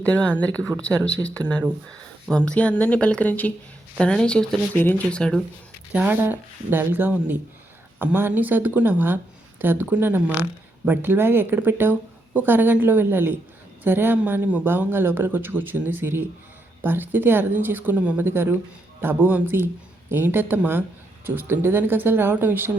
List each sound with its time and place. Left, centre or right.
0.0 s a woman's voice: centre
4.8 s a woman's voice: left
5.0 s speech: centre
6.1 s a woman's voice: right